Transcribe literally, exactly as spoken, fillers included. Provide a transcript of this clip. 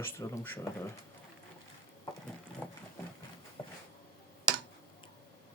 Araştıralım şöyle.